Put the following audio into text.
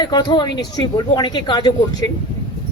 কথাও আমি নিশ্চয়ই বলবো, অনেকে কাজও করছেন।